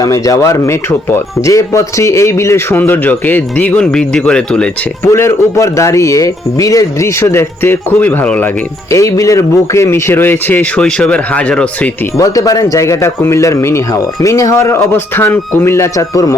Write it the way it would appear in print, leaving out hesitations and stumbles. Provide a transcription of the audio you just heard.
গ্রামে যাওয়ার মেঠো পথ, যে পথটি এই বিলের সৌন্দর্যকে দ্বিগুণ বৃদ্ধি করে তুলেছে। পুলের উপর দাঁড়িয়ে বিলের দৃশ্য দেখতে খুবই ভালো লাগে। এই বিলের বুকে মিশে রয়েছে শৈশবের হাজারো স্মৃতি। বলতে পারেন জায়গাটা কুমিল্লার মিনি হাওর। মিনি হাওরের অবস্থান কুমিল্লা চাঁদপুর।